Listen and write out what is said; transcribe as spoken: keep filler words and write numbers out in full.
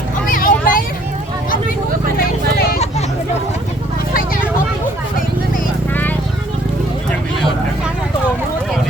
เอาไม่เอาไหมเอาไม่รู้ไปเลย ใครจะเอาไปเลย